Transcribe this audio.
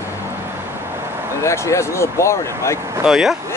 And it actually has a little bar in it, Mike. Oh, yeah?